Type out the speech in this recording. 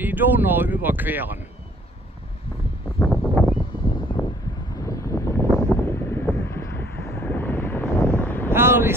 Die Donau überqueren. Herrlich.